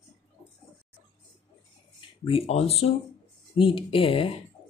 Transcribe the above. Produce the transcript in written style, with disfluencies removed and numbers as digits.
We also need air.